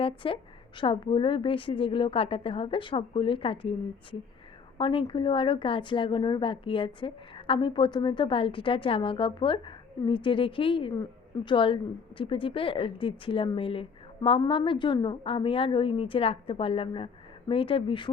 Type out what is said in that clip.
আছে, সবগুলোই বেশ, যেগুলো কাটাতে হবে সবগুলোই কাটিয়ে নিচ্ছি। অনেকগুলো আরও গাছ লাগানোর বাকি আছে। আমি প্রথমে তো বালতিটার জামা কাপড় নিচে রেখেই জল চিপে চিপে দিচ্ছিলাম মেলে। মাম্মামের জন্য আমি আর ওই নিচে রাখতে পারলাম না, মেয়েটা ভীষণ।